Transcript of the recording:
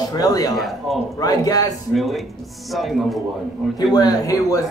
Australia. Yeah. Oh, right, guys? Really? Something number one. He was.